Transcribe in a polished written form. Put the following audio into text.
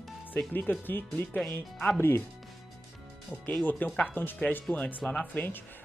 Você clica aqui, clica em abrir, ok? Ou tem o cartão de crédito antes lá na frente.